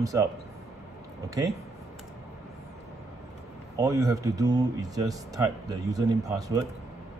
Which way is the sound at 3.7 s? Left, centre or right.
Centre.